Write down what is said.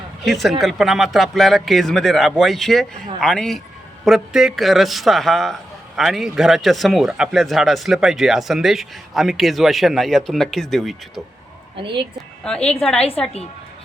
ही संकल्पना मात्र आपल्याला केजमध्ये राबवायची आहे आणि प्रत्येक रस्ता हा आणि घराच्या समोर आपल्या झाड असलं पाहिजे, हा संदेश आम्ही केजवाशांना यातून नक्कीच देऊ इच्छितो. आणि एक झाड आईसाठी.